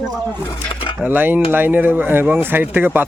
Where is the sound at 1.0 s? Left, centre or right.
Right.